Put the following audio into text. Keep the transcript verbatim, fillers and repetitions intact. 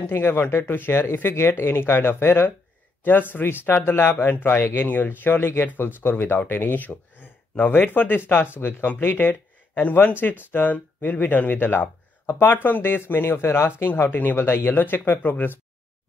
Thing I wanted to share, if you get any kind of error, just restart the lab and try again. You will surely get full score without any issue. Now wait for this task to get completed, and once it's done, we'll be done with the lab. Apart from this, many of you are asking how to enable the yellow check my progress.